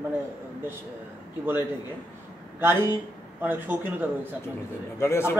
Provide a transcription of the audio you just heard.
মানে বেশ কি বলে এটাকে, গাড়ি অনেক শৌখিনতা রয়েছে আপনার ভিতরে। গাড়ি আছে।